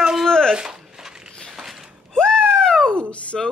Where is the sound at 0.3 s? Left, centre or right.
Centre.